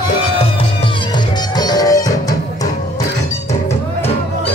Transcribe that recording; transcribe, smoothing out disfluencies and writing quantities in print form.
(no speech)